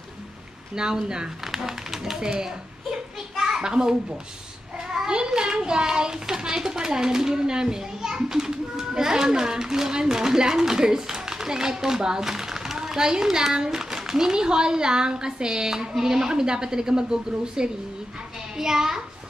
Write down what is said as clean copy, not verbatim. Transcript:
Now na. Kasi baka maubos. Yun lang, guys. Saka ito pala, nabili rin namin. Kasama yung ano, Landers na eco bag. So, yun lang. Mini haul lang kasi hindi naman kami dapat talaga mag-grocery. Yeah.